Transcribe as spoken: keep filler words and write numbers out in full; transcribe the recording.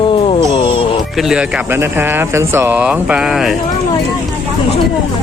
ขึ้นเรือกลับแล้วนะครับ ชั้นสองไป หนึ่งชั่วโมง.